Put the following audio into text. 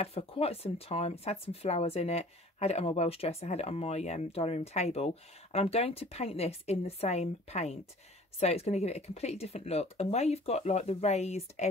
For quite some time. It's had some flowers in it, had it on my Welsh dresser, had it on my dining room table, and I'm going to paint this in the same paint, so it's going to give it a completely different look. And where you've got like the raised